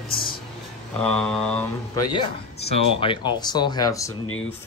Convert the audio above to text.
But yeah, so I also have some new